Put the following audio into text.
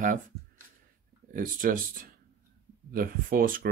Have. It's just the four screws.